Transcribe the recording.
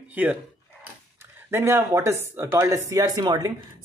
here. Then we have what is called as CRC modeling.